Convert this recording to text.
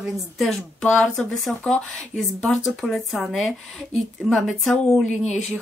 Więc też bardzo wysoko, jest bardzo polecany i mamy całą linię, jeśli